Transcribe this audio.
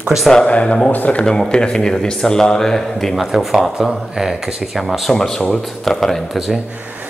Questa è la mostra che abbiamo appena finito di installare di Matteo Fato, che si chiama Somersault, tra parentesi.